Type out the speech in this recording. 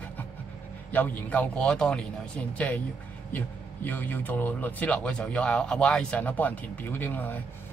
有研究過啊，當年係咪先？即係要做律師樓嘅時候，要阿 Y 神啊幫人填表添嘛。